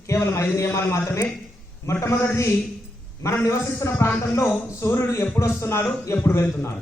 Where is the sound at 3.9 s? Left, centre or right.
Left.